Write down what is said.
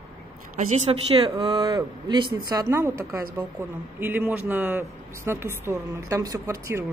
А здесь вообще лестница одна вот такая с балконом? Или можно на ту сторону? Или там все квартиры уже?